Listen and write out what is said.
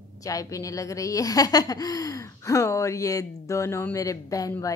चाय पीने लग रही है। और ये दोनों मेरे बहन भाई।